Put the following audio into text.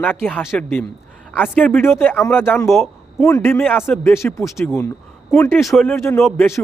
নাকি হাঁসের ডিম? আজকের ভিডিওতে আমরা জানব কোন ডিমে আছে বেশি পুষ্টিগুণ, কোনটি শরীরের জন্য বেশি।